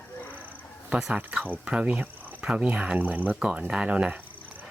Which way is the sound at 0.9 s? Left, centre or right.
Centre.